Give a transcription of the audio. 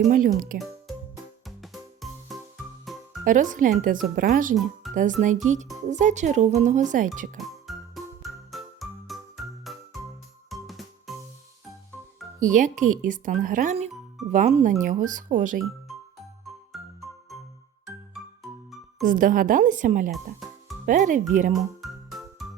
Малюнки. Розгляньте зображення та знайдіть зачарованого зайчика. Який із танграмів вам на нього схожий? Здогадалися, малята? Перевіримо.